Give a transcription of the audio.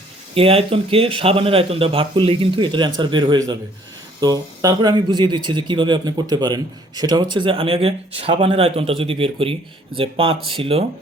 এই আয়তনকে সাবানের আয়তন দিয়ে ভাগ করলেই কিন্তু এটার অ্যান্সার বের হয়ে যাবে। তো তারপরে আমি বুঝিয়ে দিচ্ছি যে কীভাবে আপনি করতে পারেন। সেটা হচ্ছে যে আমি আগে সাবানের আয়তনটা যদি বের করি, যে 5 ছিল।